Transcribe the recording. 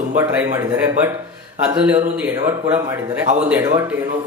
ತುಂಬಾ ಟ್ರೈ ಮಾಡಿದ್ದಾರೆ. ಬಟ್ ಅದರಲ್ಲಿ ಅವರು ಒಂದು ಎಡವಟ್ಟು ಕೂಡ ಮಾಡಿದ್ದಾರೆ. ಆ ಒಂದು ಎಡವಟ್ಟು ಏನು?